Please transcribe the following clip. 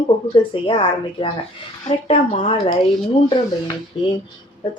கொக்குகள் செய்ய ஆரம்பிக்கிறாங்க. கரெக்டாக மாலை 3:30 மணிக்கு.